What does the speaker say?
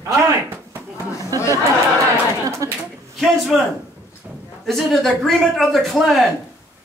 Aye. Kinsmen, is it an agreement of the clan?